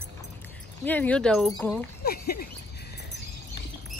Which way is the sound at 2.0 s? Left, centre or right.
Left.